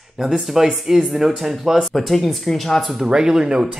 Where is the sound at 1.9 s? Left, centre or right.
Centre.